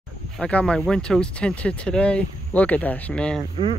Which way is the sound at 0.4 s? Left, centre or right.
Centre.